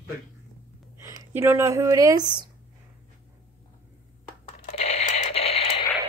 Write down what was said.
You don't know who it is?